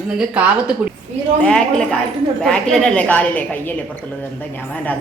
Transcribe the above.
നിങ്ങൾക്ക് കാവത്ത് കുടി ബാക്കിലെ കാല്, ബാക്കിൽ തന്നെയല്ലേ കാലില്ലേ, കയ്യല്ലേ പുറത്തുള്ളത്. എന്താ ഞാൻ വേണ്ട.